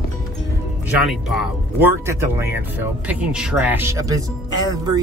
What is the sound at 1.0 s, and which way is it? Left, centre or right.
Speech, centre.